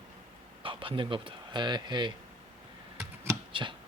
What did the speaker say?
아, 반대인가 보다. 에헤이. 자.